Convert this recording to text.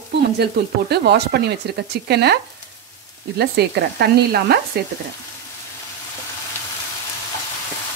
உப்பு மஞ்சள் தூள் போட்டு வாஷ் பண்ணி வச்சுருக்க சிக்கனை இதில் சேர்க்குறேன். தண்ணி இல்லாமல் சேர்த்துக்கிறேன்.